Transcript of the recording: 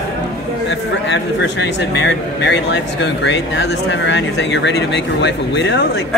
After the first round, you said married life is going great. Now this time around, you're saying you're ready to make your wife a widow? Like,